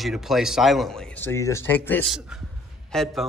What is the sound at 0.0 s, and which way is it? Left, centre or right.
Speech, centre.